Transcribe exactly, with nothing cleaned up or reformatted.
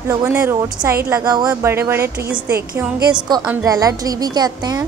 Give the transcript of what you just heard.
लोगों ने road side लगा हुआ बड़े बड़े ट्रीज देखे होंगे, इसको अम्ब्रेला ट्री भी कहते हैं।